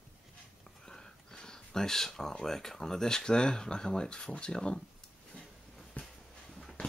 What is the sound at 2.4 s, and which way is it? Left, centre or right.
Speech, centre.